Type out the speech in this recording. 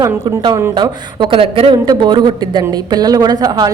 అనుకుంటూ ఉంటాం. ఒక దగ్గరే ఉంటే బోరు కొట్టిద్దండి. పిల్లలు కూడా.